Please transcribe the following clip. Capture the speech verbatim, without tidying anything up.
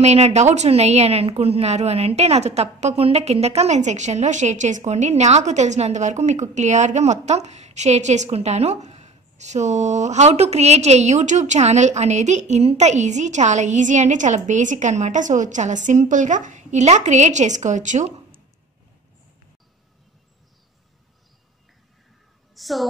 ఏమైనా డౌట్స్ ఉన్నాయి అని అనుకుంటున్నారు అని అంటే నాతో తప్పకుండా కింద కమెంట్ సెక్షన్లో షేర్ చేసుకోండి. నాకు తెలిసినంత వరకు మీకు క్లియర్గా మొత్తం షేర్ చేసుకుంటాను. So how to create a YouTube channel అనేది ఇంత ఈజీ, చాలా ఈజీ అంటే చాలా బేసిక్ అనమాట. సో చాలా సింపుల్గా ఇలా క్రియేట్ చేసుకోవచ్చు. సో.